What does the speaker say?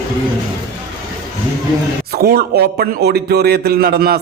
School open ഓഡിറ്റോറിയത്തിൽ നടന്ന.